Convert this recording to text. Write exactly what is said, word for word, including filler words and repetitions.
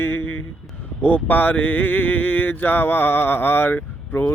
ওপারে যাওয়ার।